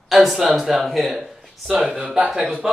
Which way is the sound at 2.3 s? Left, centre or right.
Right.